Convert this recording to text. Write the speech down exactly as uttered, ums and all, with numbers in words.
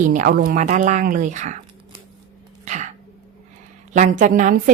เนี่ยเอาลงมาด้านล่างเลยค่ะ ค่ะ หลังจากนั้นเส้น